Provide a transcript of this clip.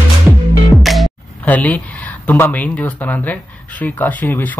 ಅಲ್ಲಿ ತುಂಬಾ ಮೈನ್ ದೇವಸ್ಥಾನ ಅಂದ್ರೆ ಶ್ರೀ ಕಾಶಿ ವಿಶ್ವ.